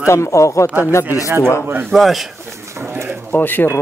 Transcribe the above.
تەم ئاغاتە نەبیستووە. باش. ئاشی.